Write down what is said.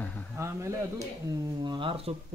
ಆಮೇಲೆ ಅದು ಆರು ಸೊಪ್ಪು.